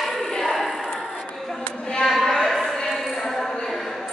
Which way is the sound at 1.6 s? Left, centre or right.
Centre.